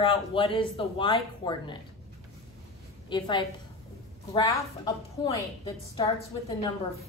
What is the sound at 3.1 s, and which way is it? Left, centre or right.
Speech, centre.